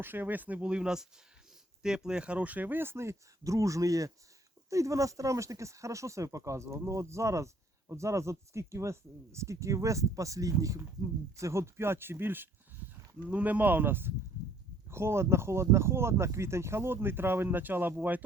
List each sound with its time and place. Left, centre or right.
0.0 s speech: right
13.2 s speech: right